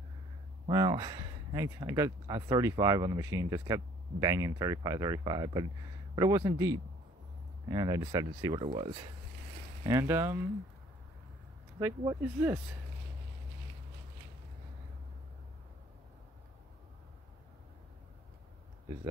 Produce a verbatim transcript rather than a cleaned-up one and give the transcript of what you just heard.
Well, I, I got a thirty-five on the machine, just kept banging thirty-five, thirty-five, but, but it wasn't deep. And I decided to see what it was. And, um, I was like, what is this? Is